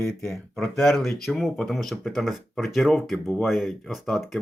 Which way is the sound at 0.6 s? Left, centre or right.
Centre.